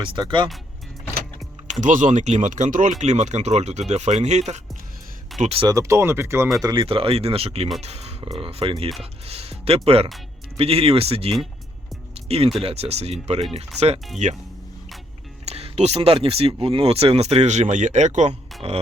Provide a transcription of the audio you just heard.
Ось така. Двозонний клімат-контроль. Клімат-контроль тут іде в Фаренгейтах. Тут все адаптовано під кілометр літра, а єдине, що клімат в Фаренгейтах. Тепер підігріви сидінь і вентиляція сидінь передніх. Це є. Тут стандартні всі, ну, це у нас три режими є: еко,